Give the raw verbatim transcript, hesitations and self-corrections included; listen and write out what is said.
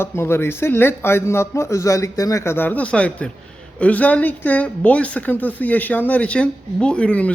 Aydınlatmaları ise L E D aydınlatma özelliklerine kadar da sahiptir. Özellikle boy sıkıntısı yaşayanlar için bu ürünümüz.